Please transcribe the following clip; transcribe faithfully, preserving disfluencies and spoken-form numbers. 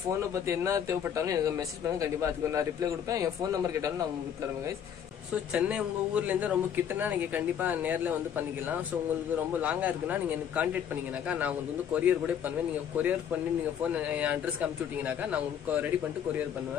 ஃபோனை பற்றி என்ன தேவைப்பட்டாலும் எனக்கு மெசேஜ் பண்ணுங்க, கண்டிப்பாக அதுக்கு நான் ரிப்ளை கொடுப்பேன். என் ஃபோன் நம்பர் கேட்டாலும் நான் உங்களுக்கு தருவேன் கைஸ். ஸோ சென்னை உங்கள் ஊர்லேருந்து ரொம்ப கிட்டனா நீங்கள் கண்டிப்பாக நேரில் வந்து பண்ணிக்கலாம். ஸோ உங்களுக்கு ரொம்ப லாங்காக இருக்குன்னா நீங்கள் எனக்கு கான்டாக்ட் பண்ணிங்கனாக்கா நான் உங்களுக்கு வந்து கொரியர் கூட பண்ணுவேன். நீங்கள் கொரியர் பண்ணி நீங்கள் ஃபோன் என் அட்ரஸ்க்கு அனுப்பிச்சி விட்டீங்கனாக்கா நான் உங்களுக்கு ரெடி பண்ணிட்டு கொரியர் பண்ணுவேன்.